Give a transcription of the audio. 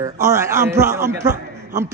All right, I'm proud.